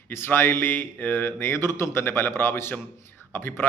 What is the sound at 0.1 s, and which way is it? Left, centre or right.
A man's voice, left.